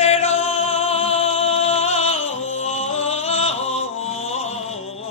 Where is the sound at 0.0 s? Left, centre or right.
Centre.